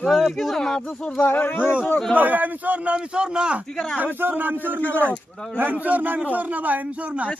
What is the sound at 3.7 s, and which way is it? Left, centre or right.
Speech, centre.